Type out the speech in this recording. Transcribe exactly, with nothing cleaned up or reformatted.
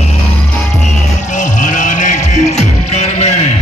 को हराने के चक्कर में।